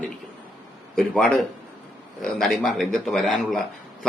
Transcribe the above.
ഒരുപാട് നടിമാർ രംഗത്ത് വരാനുള്ള.